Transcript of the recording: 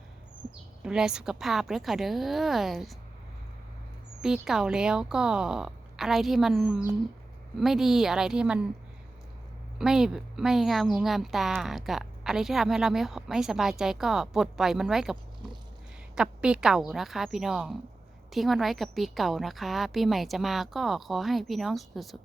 ดูแลสุขภาพด้วยค่ะเด้อ ปีเก่าแล้วก็อะไรที่มันไม่ดีอะไรที่มันไม่งามหูงามตากับอะไรที่ทำให้เราไม่สบายใจก็ปลดปล่อยมันไว้กับปีเก่านะคะ พี่น้องทิ้งมันไว้กับปีเก่านะคะ ปีใหม่จะมาก็ขอให้พี่น้องสุข